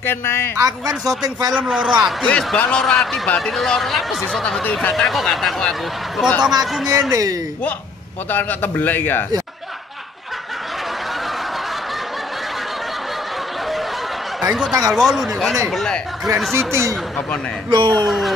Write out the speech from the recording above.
Kene. Aku kan syuting film Loro Ati. Wis bak loro ati batin loro lah mesti syuting gak takok aku. Potong aku ngene. Wah, potongan kok tembelek iki ya. Lah engko tanggal 8 nih kene. Tembelek. Grand City. Apa nih? Lho.